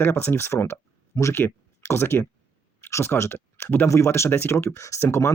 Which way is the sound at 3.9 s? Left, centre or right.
Left.